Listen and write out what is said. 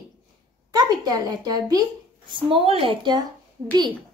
Capital letter B, small letter b.